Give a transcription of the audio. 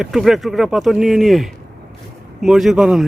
এক টুকরা এক টুকরা পাথর নিয়ে নিয়ে মসজিদ বানানো।